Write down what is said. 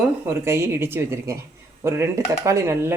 ஒரு கையை இடித்து வச்சுருக்கேன். ஒரு 2 தக்காளி நல்லா.